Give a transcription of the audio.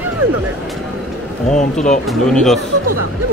本当だ。レオニダス。